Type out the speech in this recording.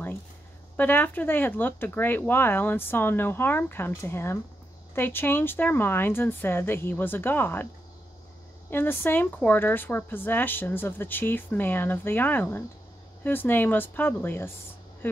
But after they had looked a great while and saw no harm come to him, they changed their minds and said that he was a god. In the same quarters were possessions of the chief man of the island, whose name was Publius, who